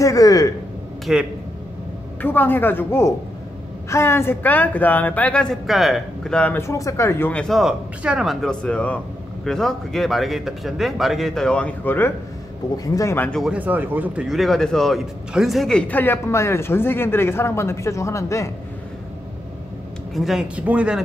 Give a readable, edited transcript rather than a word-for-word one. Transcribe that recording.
색을 이렇게 표방해가지고 하얀 색깔, 그 다음에 빨간 색깔, 그 다음에 초록 색깔을 이용해서 피자를 만들었어요. 그래서 그게 마르게리타 피자인데, 마르게리타 여왕이 그거를 보고 굉장히 만족을 해서 거기서부터 유래가 돼서 전 세계, 이탈리아뿐만 아니라 전 세계인들에게 사랑받는 피자 중 하나인데, 굉장히 기본이 되는.